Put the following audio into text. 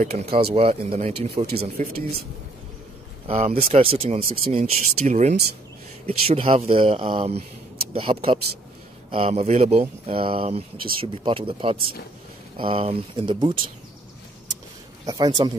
American cars were in the 1940s and 50s. This car is sitting on 16-inch steel rims. It should have the hubcaps available, which should be part of the parts in the boot. I find something